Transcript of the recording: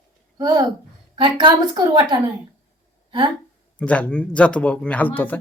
हो, काय कामच करू वाटा नाही हा. झालं, जातो भाऊ, मी हलतो आता.